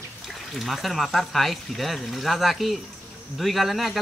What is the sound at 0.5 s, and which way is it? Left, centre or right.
Speech, centre.